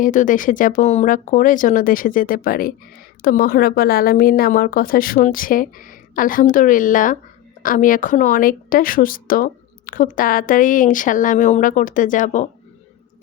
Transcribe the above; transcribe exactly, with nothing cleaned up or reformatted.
যেহেতু দেশে যাব, উমরা করে যেন দেশে যেতে পারি। তো মহান রব্বুল আলামিন আমার কথা শুনছে, আলহামদুলিল্লাহ আমি এখন অনেকটা সুস্থ। খুব তাড়াতাড়ি ইনশাল্লাহ আমি উমরা করতে যাব।